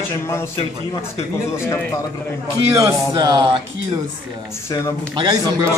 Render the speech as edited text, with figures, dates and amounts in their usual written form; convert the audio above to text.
C'è in mano sia il climax che il coso da scartare per pompare. Chi lo sa, chi lo sa. Sei una bruttissima Magari sono bravo.